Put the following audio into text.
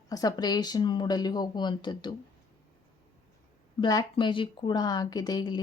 Separation ಮೂಡಲ್ಲಿ ಹೋಗುವಂಥದ್ದು. Black magic ಕೂಡ ಆಗಿದೆ ಇಲ್ಲಿ.